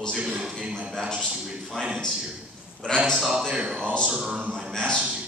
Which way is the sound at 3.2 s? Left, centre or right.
Centre.